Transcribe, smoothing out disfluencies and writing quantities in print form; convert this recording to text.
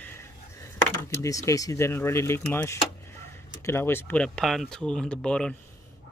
In this case, it didn't really leak much. You can always put a pan too in the bottom.